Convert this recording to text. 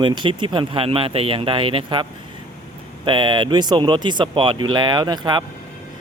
มือนคลิปที่ผ่านๆมาแต่อย่างใดนะครับ แต่ด้วยทรงรถที่สปอร์ตอยู่แล้วนะครับ